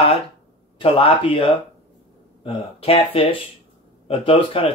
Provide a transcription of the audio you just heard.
Tilapia, catfish, those kind of